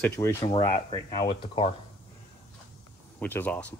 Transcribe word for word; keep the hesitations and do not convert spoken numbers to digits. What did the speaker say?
Situation we're at right now with the car, which is awesome.